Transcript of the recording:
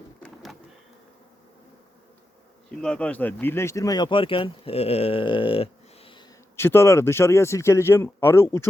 Şimdi arkadaşlar birleştirme yaparken çıtaları dışarıya silkeleyeceğim. Arı uçu.